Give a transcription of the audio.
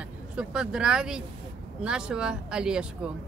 Чтобы поздравить нашего Олежку.